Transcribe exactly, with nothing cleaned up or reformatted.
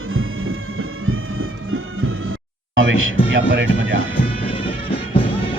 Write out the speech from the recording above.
समावेश या परेडमध्ये आहे.